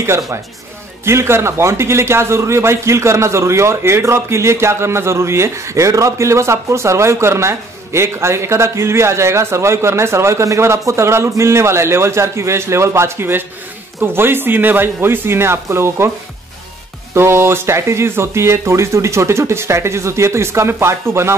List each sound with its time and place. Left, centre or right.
1.0 s speech: right
17.1 s speech: right